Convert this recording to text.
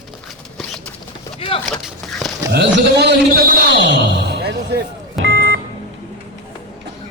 ಎಸೆತವಾದ ಹಿಡಿತವನ್ನು.